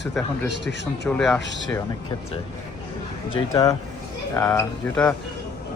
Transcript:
এখন রেস্ট্রিকশন চলে আসছে অনেক ক্ষেত্রে, যেটা।